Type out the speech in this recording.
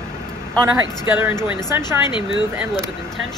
On a hike together, enjoying the sunshine, they move and live with intention.